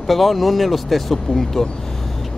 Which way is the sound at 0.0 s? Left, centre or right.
Centre.